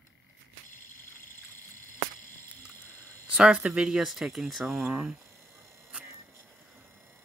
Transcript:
Sorry if the video's taking so long.